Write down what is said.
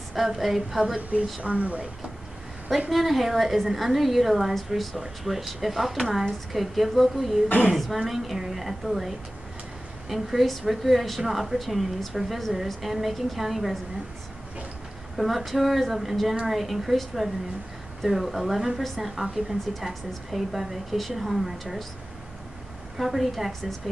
Of a public beach on the lake. Lake Nantahala is an underutilized resource which, if optimized, could give local youth a swimming area at the lake, increase recreational opportunities for visitors and Macon County residents, promote tourism and generate increased revenue through 11% occupancy taxes paid by vacation home renters, property taxes paid.